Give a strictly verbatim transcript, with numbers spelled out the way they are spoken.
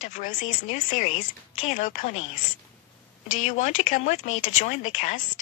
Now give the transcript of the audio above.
Of Rosie's new series, Kalo Ponies. Do you want to come with me to join the cast?